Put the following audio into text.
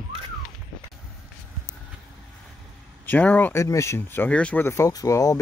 General admission. So here's where the folks will all